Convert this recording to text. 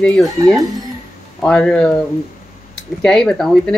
गई होती है। और क्या ही बताऊँ, इतने।